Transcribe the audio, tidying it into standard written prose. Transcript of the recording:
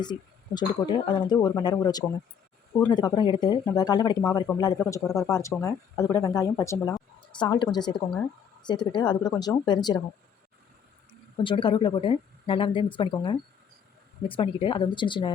அரிசி கொஞ்சோண்டு போட்டு அதை வந்து 1 மணி நேரம் ஊற வச்சுக்கோங்க. ஊறினதுக்கப்புறம் எடுத்து நம்ம கடல வடைக்கு மாவு அரைப்போம்ல, அது கூட கொஞ்சம் கொர கொரப்பாக அரைச்சிக்கோங்க. அது கூட வெங்காயம், பச்சை மிளகா, சால்ட்டு கொஞ்சம் சேர்த்துக்கோங்க. சேர்த்துக்கிட்டு அது கூட கொஞ்சம் பெருஞ்சீரகம், கொஞ்சோண்டு கருவேப்பிலை போட்டு நல்லா வந்து மிக்ஸ் பண்ணிக்கோங்க. மிக்ஸ் பண்ணிக்கிட்டு அதை வந்து சின்ன சின்ன.